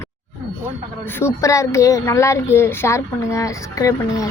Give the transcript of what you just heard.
சூப்பராக இருக்குது, நல்லா இருக்குது. ஷேர் பண்ணுங்கள், சப்ஸ்கிரைப் பண்ணுங்கள்.